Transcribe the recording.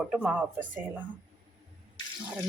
போட்டு மாவை பிசையலாம். பாருங்கள்.